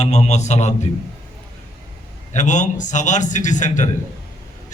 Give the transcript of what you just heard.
মোহাম্মদ সালাউদ্দিন এবং সাভার সিটি সেন্টারের।